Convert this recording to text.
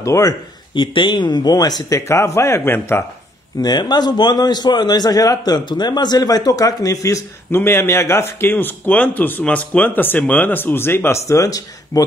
E tem um bom STK, vai aguentar, né? Mas o bom é não exagerar tanto, né? Mas ele vai tocar, que nem fiz no 66H, fiquei umas quantas semanas, usei bastante.